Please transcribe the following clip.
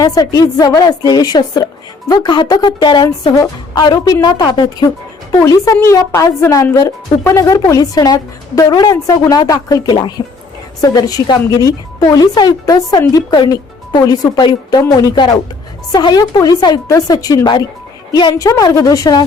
करण्यासाठी जवळ असलेले शस्त्र व घातक हत्यारांसह आरोपींना ताब्यात घेऊन पोलिसांनी या 5 जणांवर उपनगर पोलीस ठाण्यात दरोड्यांचा गुन्हा दाखल केला आहे. सदरची कामगिरी पोलीस आयुक्त संदीप कर्णिक, पोलीस उपायुक्त मोनिका राऊत, सहाय्यक पोलीस आयुक्त सचिन बारी यांच्या मार्गदर्शना.